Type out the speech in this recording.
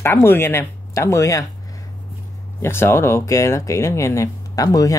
80 nha anh em, 80 ha. Dắt sổ rồi ok đó, kỹ lắm nha anh em, 80 ha.